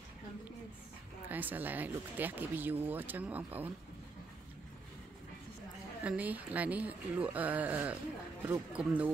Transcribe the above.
កន្លែងសាឡាលក់ផ្ទះគេ view អញ្ចឹងបងប្អូនអានេះកន្លែងនេះលក់រូបគំនូ។